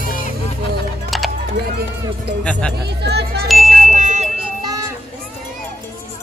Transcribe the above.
Beautiful wedding proposal. Congratulations once again to future Mr. and Mrs.